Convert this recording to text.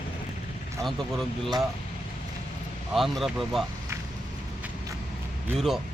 అనంతపురం జిల్లా ఆంధ్రప్రభ బ్యూరో.